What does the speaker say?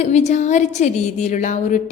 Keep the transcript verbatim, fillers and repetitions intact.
വിചാരിച്ച രീതിയിലുള്ള ആ ഒരു.